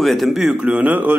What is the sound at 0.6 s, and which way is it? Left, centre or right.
Speech, right.